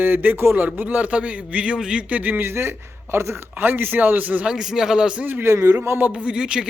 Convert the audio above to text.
Dekorlar. Bunlar tabi videomuzu yüklediğimizde artık hangisini alırsınız, hangisini yakalarsınız bilemiyorum ama bu videoyu çek.